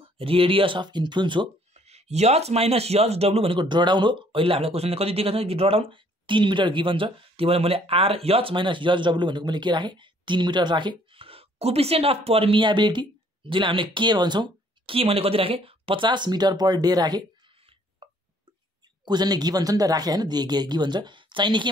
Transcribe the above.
Radius of influence हो। H minus HW भनेको ड्रडाउन हो। अहिले हामीलाई क्वेसनले कति दिएको छ कि ड्रडाउन 3 मिटर गिभन छ। त्यही भएर मैले R H minus HW भनेको मैले के राखेँ? 3 मिटर राखेँ। कोफिसियन्ट अफ पर्मियाबिलिटी, जसलाई हामीले के भन्छौँ, के मैले कति राखेँ? 50 metre per day राखेँ। क्वेसनले गिभन छ नि त, राखेँ होइन, गिभन छ। चाहिने के?